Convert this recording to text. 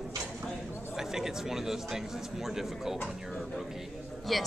I think it's one of those things that's more difficult when you're a rookie. Yes.